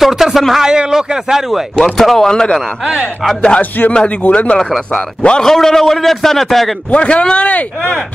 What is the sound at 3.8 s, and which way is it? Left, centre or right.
Speech, left.